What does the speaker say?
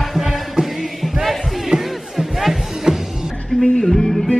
Next to you, next to me a little bit.